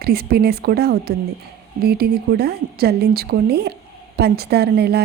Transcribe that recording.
Crispiness కూడా అవుతుంది. వీటిని కూడా జల్లించుకొని పంచదారను ఎలా